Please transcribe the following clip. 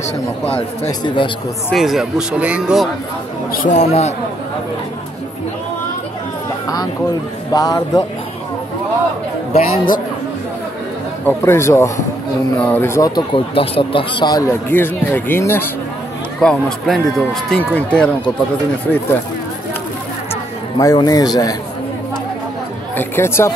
Siamo qua al Festival Scozzese a Bussolengo, suona Uncle Bard Band. Ho preso un risotto col tassaglia e Guinness. Qua uno splendido stinco intero con patatine fritte, maionese e ketchup.